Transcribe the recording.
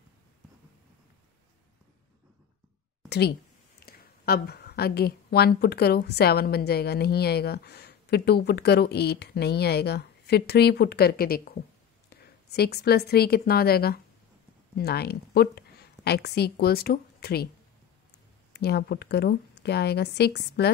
3। अब आगे 1 पुट करो 7 बन जाएगा, नहीं आएगा। फिर 2 पुट करो 8, नहीं आएगा। फिर 3 पुट करके देखो, 6 प्लस 3 कितना हो जाएगा, 9। Put x equals to 3, यहाँ पुट करो क्या आएगा, 6 प्लस।